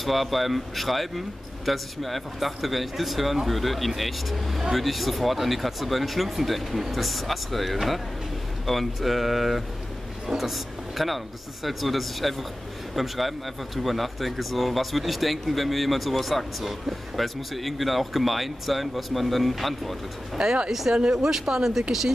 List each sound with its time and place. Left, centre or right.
0.0 s speech: centre
20.3 s speech: right